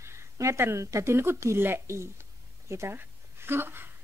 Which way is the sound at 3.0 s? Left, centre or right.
Right.